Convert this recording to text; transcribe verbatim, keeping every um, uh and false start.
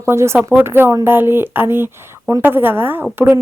కొంచెం సపోర్ట్గా ఉండాలి అని ఉంటుంది కదా. ఇప్పుడు.